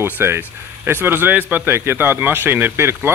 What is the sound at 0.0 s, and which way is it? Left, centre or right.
Speech, right.